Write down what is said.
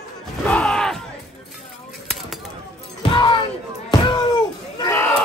1, 2,